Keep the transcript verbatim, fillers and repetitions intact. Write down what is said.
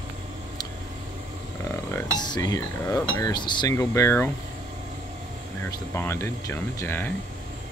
Uh, let's see here. Oh, there's the single barrel. There's the bonded Gentleman Jack.